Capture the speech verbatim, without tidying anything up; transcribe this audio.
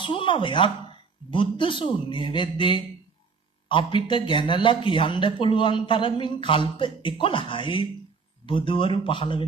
අසූ නවයක් බුද්ධ ශූන්‍ය වෙද්දී අපිට ගැනලා කියන්න පුළුවන් තරමින් කල්ප එකොළහයි බුදුවරු පහළ.